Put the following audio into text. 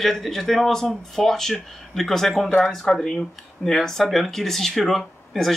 Já tem uma noção forte do que você vai encontrar nesse quadrinho, né? Sabendo que ele se inspirou nessas